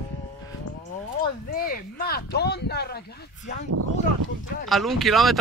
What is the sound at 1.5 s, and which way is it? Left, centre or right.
Speech, left.